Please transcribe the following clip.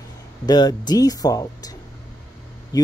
The default